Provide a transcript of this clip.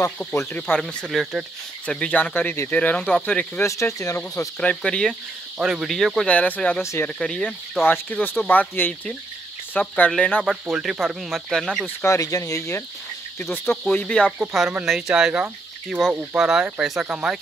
आपको poultry farming से related सभी जानकारी देते रह रहा हूँ। तो आपसे रिक्वेस्ट है चैनल को सब्सक्राइब करिए और वीडियो को ज़्यादा से ज़्यादा शेयर करिए। तो आज की दोस्तों बात यही थी, सब कर लेना but poultry farming मत करना। तो उसका रीज़न यही है कि दोस्तों कोई भी आपको फार्मर नहीं चाहेगा कि वह ऊपर आए, पैसा कमाए।